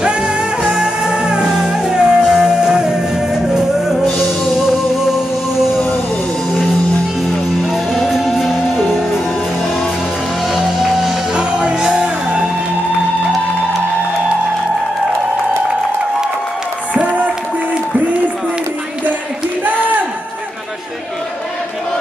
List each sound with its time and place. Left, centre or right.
0.0 s music: right
0.7 s music: centre
1.1 s music: right
1.5 s music: centre
4.6 s music: centre
7.7 s music: centre
10.5 s music: centre
11.3 s music: right
16.9 s a sound: right